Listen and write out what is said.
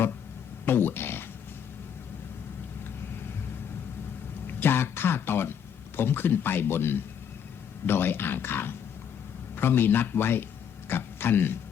รถตู้แอร์ จากท่าตอนผมขึ้นไปบน ดอยอ่างขาง เพราะมีนัดไว้กับท่าน